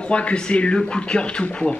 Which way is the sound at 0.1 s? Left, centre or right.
Left.